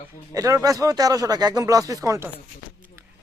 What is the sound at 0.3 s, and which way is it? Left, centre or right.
Speech, right.